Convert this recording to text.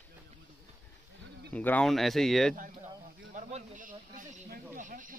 Ground ऐसे ही है।